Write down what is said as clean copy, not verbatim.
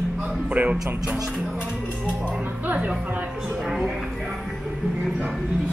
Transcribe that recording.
これをちょんちょんして。納豆味は辛い。